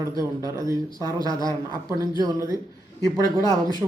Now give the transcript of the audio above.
ఉంటారు. అది సర్వసాధారణం, అప్పటి నుంచి ఉన్నది. ఇప్పటికి కూడా ఆ వంశం.